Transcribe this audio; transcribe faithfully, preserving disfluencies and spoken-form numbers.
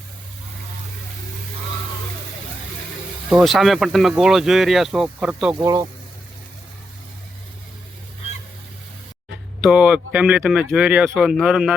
તો સામે પણ તમે ગોળો જોઈ રહ્યા છો, ફરતો ગોળો. તો ફેમિલી, તમે જોઈ રહ્યા છો નર.